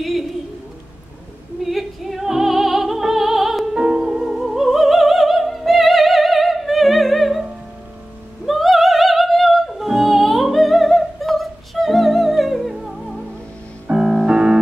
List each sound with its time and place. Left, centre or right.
1.6 s music: centre
5.7 s opera: centre
8.5 s music: centre